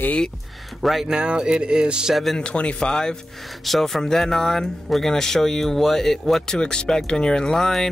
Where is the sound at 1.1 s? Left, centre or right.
Centre.